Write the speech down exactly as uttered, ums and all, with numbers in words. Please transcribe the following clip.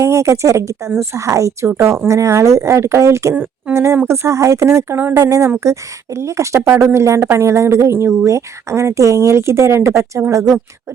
തേങ്ങയൊക്കെ ചിരകി തന്ന് സഹായിച്ചു കേട്ടോ. അങ്ങനെ ആൾ അടുക്കളയിലേക്ക് ഇങ്ങനെ നമുക്ക് സഹായത്തിന് നിൽക്കണോണ്ട് തന്നെ നമുക്ക് വലിയ കഷ്ടപ്പാടൊന്നും ഇല്ലാണ്ട് പണികളങ്ങോട്ട് കഴിഞ്ഞു പോവേ. അങ്ങനെ തേങ്ങയിലേക്ക് ഇത് രണ്ട് പച്ചമുളകും.